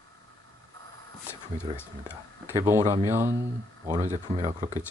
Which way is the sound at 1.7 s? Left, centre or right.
Centre.